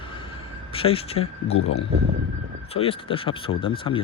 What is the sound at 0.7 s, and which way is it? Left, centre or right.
Speech, centre.